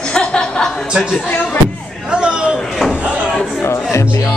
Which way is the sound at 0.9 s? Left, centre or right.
Centre.